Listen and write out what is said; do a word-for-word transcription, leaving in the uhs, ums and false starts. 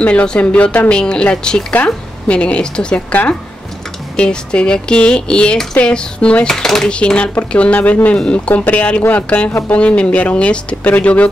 Me los envió también la chica. Miren, estos de acá, este de aquí, y este es, no es original porque una vez me compré algo acá en Japón y me enviaron este, pero yo veo.